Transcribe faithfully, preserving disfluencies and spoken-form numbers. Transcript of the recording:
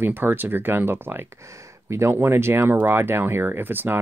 Parts of your gun look like. We don't want to jam a rod down here if it's not.